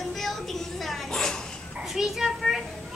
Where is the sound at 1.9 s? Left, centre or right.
Centre.